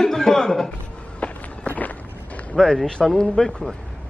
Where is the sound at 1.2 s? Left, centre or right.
Left.